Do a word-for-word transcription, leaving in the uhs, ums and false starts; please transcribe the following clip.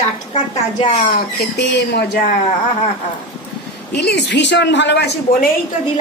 টাটকা তাজা, খেতে মজা। আহা হা, ইলিশ ভীষণ ভালোবাসি বলেই তো দিলাম।